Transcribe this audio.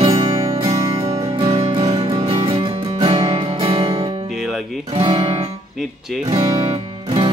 D lagi, ini C.